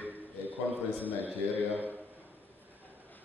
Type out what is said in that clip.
A conference in Nigeria.